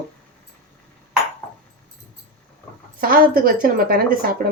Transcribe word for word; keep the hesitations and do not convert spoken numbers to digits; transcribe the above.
சாதத்துக்கு வச்சு நம்ம பிணைஞ்சு சாப்பிடும்.